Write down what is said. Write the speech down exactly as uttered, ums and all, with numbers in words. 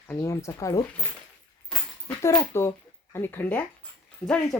आणि आमचा काळू इथं राहतो आणि खंड्या जाळीच्या.